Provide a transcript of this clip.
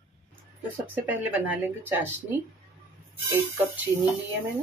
तो सबसे पहले बना लेंगे चाशनी। 1 कप चीनी ली है मैंने।